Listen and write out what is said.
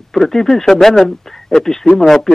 Προτίμησα με έναν επιστήμονα ο οποίος